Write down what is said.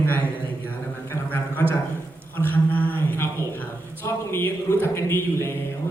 ยังไงอะไรอย่างเงี้ยดังนั้นการทำงานมันก็จะค่อนข้างง่าย ครับผม ครับ ชอบตรงนี้รู้จักกันดีอยู่แล้ว